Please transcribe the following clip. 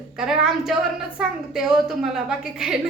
कारण आमच्यावरनंच सांगते हो तुम्हाला, बाकी काही नाही.